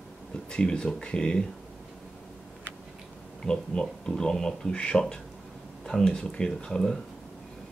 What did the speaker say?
The teeth is okay. Not too long, not too short. Tongue is okay, the color.